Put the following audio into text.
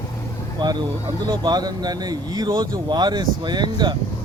వారు అందులో భాగంగానే ఈరోజు వారే స్వయంగా